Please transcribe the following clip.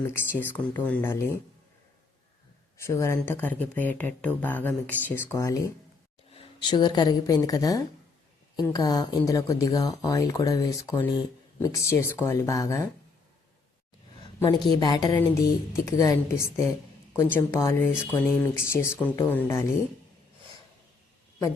Mix చేసుకుంటూ ఉండాలి. Sugar అంతా కరిగిపోయేటట్టు బాగా మిక్స్ చేసుకోవాలి. షుగర్ కరిగిపోయింది కదా, ఇంకా ఇందులో కొద్దిగా ఆయిల్ కూడా వేసుకొని మిక్స్ చేసుకోవాలి బాగా. మనకి బ్యాటర్ అనేది థిక్గా అనిపిస్తే కొంచెం పాలు వేసుకొని మిక్స్ చేసుకుంటూ ఉండాలి.